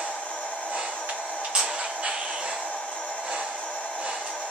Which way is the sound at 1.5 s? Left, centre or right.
Right.